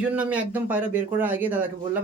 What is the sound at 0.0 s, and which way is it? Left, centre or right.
Speech, centre.